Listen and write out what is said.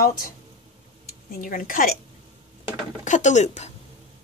Then you're going to cut it. Cut the loop.